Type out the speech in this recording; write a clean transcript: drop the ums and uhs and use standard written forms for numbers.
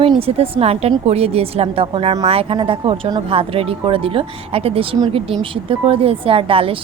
আমি নিচেতে স্নান টান করিয়ে দিয়েছিলাম তখন। আর মা এখানে দেখো ওর জন্য ভাত রেডি করে দিল, একটা দেশি মুরগির ডিম সিদ্ধ করে দিয়েছে আর ডালের।